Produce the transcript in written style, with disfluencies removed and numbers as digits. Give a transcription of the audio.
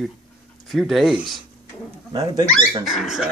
Few days. Not a big difference in size.